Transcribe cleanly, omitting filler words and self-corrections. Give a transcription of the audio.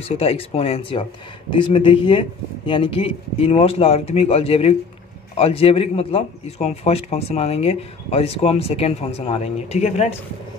होता है एक्सपोनेंशियल। तो इसमें देखिए यानी कि inverse logarithmic algebraic, algebraic मतलब इसको हम फर्स्ट फंक्शन मानेंगे और इसको हम सेकेंड फंक्शन मानेंगे, ठीक है फ्रेंड्स।